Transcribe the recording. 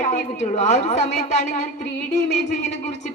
ചെയ്തിട്ടുള്ളൂ. ആ ഒരു സമയത്താണ് ഞാൻ 3D ഇമേജിങ്ങിനെ കുറിച്ചിട്ട്.